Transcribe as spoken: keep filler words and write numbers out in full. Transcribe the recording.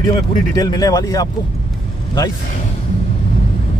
Video में पूरी detail मिलने वाली है आपको गाइस।